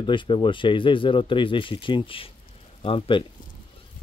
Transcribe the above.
12 volt 60, 0,35 amperi.